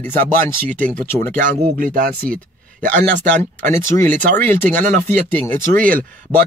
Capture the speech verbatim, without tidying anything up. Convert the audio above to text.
It's a banshee thing for sure. You can Google it and see it. You understand? And it's real. It's a real thing and not a fake thing. It's real. But